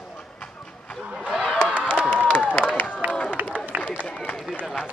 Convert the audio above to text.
He did that last.